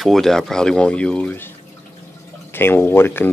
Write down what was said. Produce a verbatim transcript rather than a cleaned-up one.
Food that I probably won't use. Came with water.